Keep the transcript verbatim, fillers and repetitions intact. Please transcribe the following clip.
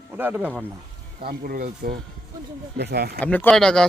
ওটা একটা ব্যাপার না, কাম করবে গেলে তো বেচা। আপনি কয় টাকা?